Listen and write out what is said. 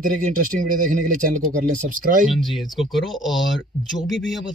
तरह की interesting video देखने के लिए चैनल को कर लें सब्सक्राइब। हाँ जी, इसको करो। और जो भी भैया।